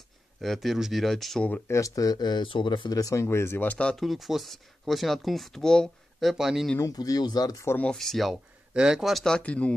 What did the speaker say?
ter os direitos sobre a Federação Inglesa. E lá está, tudo o que fosse relacionado com o futebol, a Panini não podia usar de forma oficial. Claro está que no